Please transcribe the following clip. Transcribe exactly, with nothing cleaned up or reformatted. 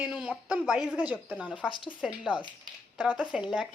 నేను మొత్తం వైజ్గా చెప్తున్నాను. ఫస్ట్ సెల్యులాస్, తర్వాత సెల్లాక్.